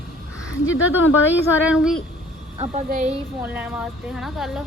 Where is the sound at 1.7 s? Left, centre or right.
Centre.